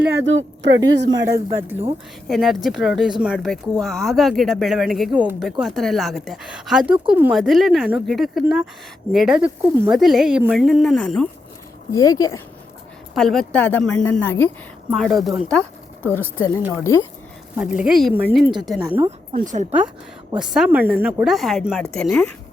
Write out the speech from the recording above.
ಅದು ಪ್ರೊಡ್ಯೂಸ್ ಮಾಡೋದು ಬದಲು ಎನರ್ಜಿ ಪ್ರೊಡ್ಯೂಸ್ ಮಾಡಬೇಕು, ಆಗ ಗಿಡ ಬೆಳವಣಿಗೆಗೆ ಹೋಗಬೇಕು, ಆ ಥರ ಎಲ್ಲ ಆಗುತ್ತೆ. ಅದಕ್ಕೂ ಮೊದಲೇ ನಾನು ಗಿಡಕ್ಕನ್ನು ನೆಡೋದಕ್ಕೂ ಮೊದಲೇ ಈ ಮಣ್ಣನ್ನು ನಾನು ಹೇಗೆ ಫಲವತ್ತಾದ ಮಣ್ಣನ್ನಾಗಿ ಮಾಡೋದು ಅಂತ ತೋರಿಸ್ತೇನೆ ನೋಡಿ. ಮೊದಲಿಗೆ ಈ ಮಣ್ಣಿನ ಜೊತೆ ನಾನು ಒಂದು ಸ್ವಲ್ಪ ಹೊಸ ಮಣ್ಣನ್ನು ಕೂಡ ಆ್ಯಡ್ ಮಾಡ್ತೇನೆ.